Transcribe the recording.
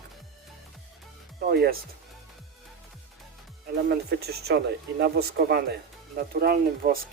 To jest element wyczyszczony i nawoskowany naturalnym woskiem.